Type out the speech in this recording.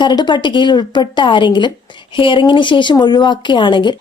കരട് പട്ടികയിൽ ഉൾപ്പെട്ട ആരെങ്കിലും ഹിയറിംഗിന് ശേഷം ഒഴിവാക്കുകയാണെങ്കിൽ